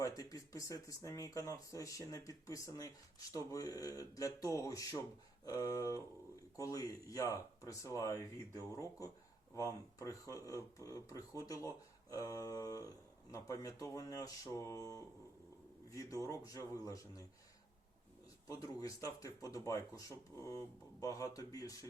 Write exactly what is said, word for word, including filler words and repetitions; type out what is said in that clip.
Підписуйтесь на мій канал, хто ще не підписаний, щоб, е, для того, щоб е, коли я присилаю відеоуроку, вам прихо- е, п- приходило е, напам'ятовування, що відеоурок вже виложений. По-друге, ставте вподобайку, щоб е, багато більше.